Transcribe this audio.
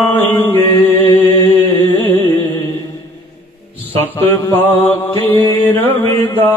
सत बाकी रविदास।